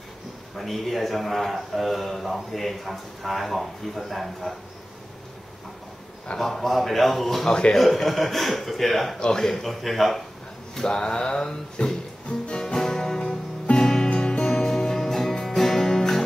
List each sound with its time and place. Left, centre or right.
0.6 s a man's voice: centre
6.3 s a man's voice: centre
9.3 s speech: centre
9.6 s a man's voice: centre
10.9 s music: left
12.7 s music: centre
14.1 s music: left
14.5 s music: centre